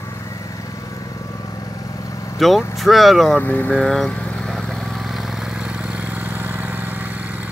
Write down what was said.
Don't tread on me, man.